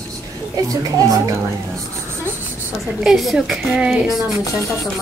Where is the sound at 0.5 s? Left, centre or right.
Right.